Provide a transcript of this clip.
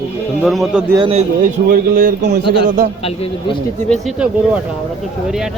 সুন্দর মতো দিয়ে এই সুপারিগুলো এরকম হয়েছে কে দাদা? কালকে বৃষ্টিতে বেশি তো গরু আটা, আমরা তো সুপারি আটা।